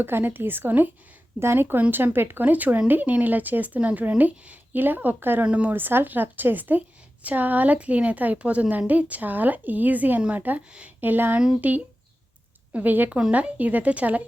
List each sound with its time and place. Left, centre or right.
0.0 s a woman's voice: right
1.4 s a woman's voice: right
2.4 s a woman's voice: right
5.5 s speech: right
5.7 s a woman's voice: right
10.7 s speech: right
11.0 s a woman's voice: right